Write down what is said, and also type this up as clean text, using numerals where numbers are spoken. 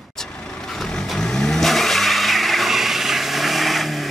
(no speech)